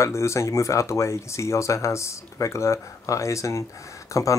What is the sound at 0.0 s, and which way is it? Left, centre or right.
Speech, left.